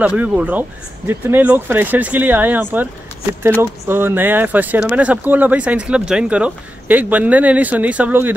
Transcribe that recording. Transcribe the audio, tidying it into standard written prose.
अभी भी बोल रहा हूँ, जितने लोग फ्रेशर्स के लिए आए यहाँ पर, जितने लोग नए आए फर्स्ट ईयर में, मैंने सबको बोला भाई science club join करो, एक बंदे ने नहीं सुनी, सब लोग।